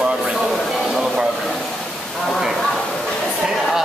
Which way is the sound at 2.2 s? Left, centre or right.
Centre.